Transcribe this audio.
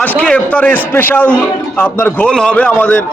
আজকে ইফতারে স্পেশাল আপনার ঘোল হবে আমাদের।